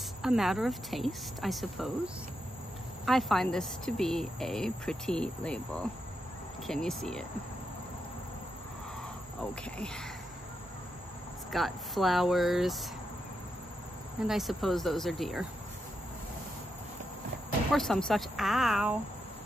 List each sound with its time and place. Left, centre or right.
0.2 s speech: centre
3.1 s speech: centre
9.4 s speech: centre
11.5 s speech: centre
14.2 s speech: centre
17.7 s speech: centre